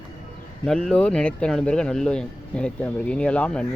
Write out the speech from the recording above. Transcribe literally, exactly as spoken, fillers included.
நல்லோர் நினைத்த நலம்பெறுக, நல்லோர் நினைத்த நலம்பெறுக. இனியெல்லாம் நன்மை.